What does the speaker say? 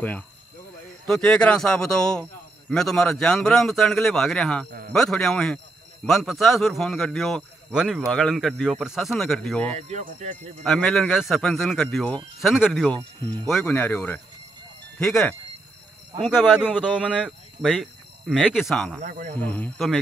तो क्या करा साहब बताओ, मैं तो हमारा जानवर बचाने के लिए भाग रहा हाँ, बस थोड़ी आऊँ है। वन 50 बार फोन कर दियो, वन विभाग ने कर दियो, प्रशासन ने कर दियो, MLA ने सरपंच ने कर दियो, सन कर दियो, कोई को नहीं आ रहे हो रहे। ठीक है, उनके बाद में बताओ मैंने भाई मैं किसान हाँ, तो मैं।